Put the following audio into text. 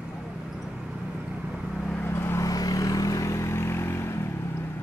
(no speech)